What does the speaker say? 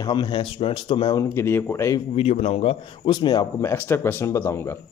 हम हैं स्टूडेंट्स, तो मैं उनके लिए एक वीडियो बनाऊंगा, उसमें आपको मैं एक्स्ट्रा क्वेश्चन बताऊंगा।